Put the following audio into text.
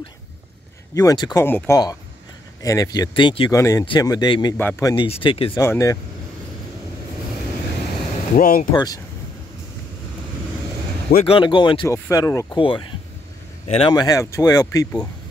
You in Takoma Park. And if you think you're going to intimidate me by putting these tickets on there, wrong person. We're going to go into a federal court, and I'm going to have 12 people.